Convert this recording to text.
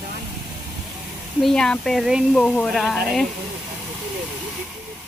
यहाँ पे रेनबो हो रहा है।